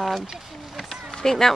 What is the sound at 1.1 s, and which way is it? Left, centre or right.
Speech, centre.